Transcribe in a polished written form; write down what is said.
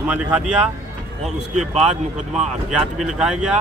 लिखा दिया और उसके बाद मुकदमा अज्ञात भी लिखाया गया।